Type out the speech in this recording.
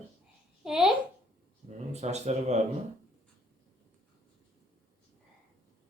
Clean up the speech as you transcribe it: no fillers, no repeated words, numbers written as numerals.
He? Hı, saçları var mı?